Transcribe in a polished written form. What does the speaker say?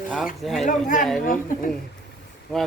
เอาสิให้ ลงทาน ว่า